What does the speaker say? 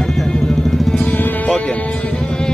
Okay.